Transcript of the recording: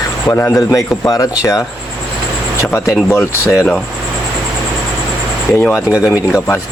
100 microfarad siya. Tsaka 10 volts, ayan o. Yan yung ating gagamitin capacitor.